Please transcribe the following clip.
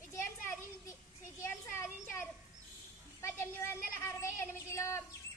విజయం సాధించారు. 1868లో.